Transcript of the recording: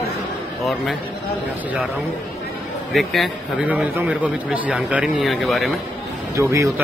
और मैं यहाँ से जा रहा हूँ, देखते हैं अभी मैं मिलता हूँ। मेरे को अभी थोड़ी सी जानकारी नहीं है यहाँ के बारे में, जो भी होता।